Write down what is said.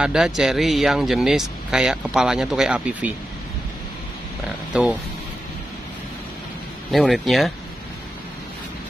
Ada Chery yang jenis kayak kepalanya tuh kayak APV. Nah, tuh. Ini unitnya.